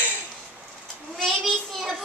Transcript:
Maybe Santa.